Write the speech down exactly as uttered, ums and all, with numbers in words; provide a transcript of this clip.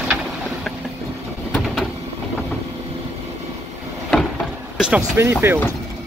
Just off Spinneyfield.